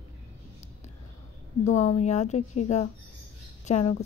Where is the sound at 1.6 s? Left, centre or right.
Left.